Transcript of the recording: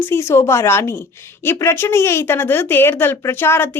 C sofa ராணி இப்பிரச்சனையை தனது தேர்தல் பிரச்சாரத்தின்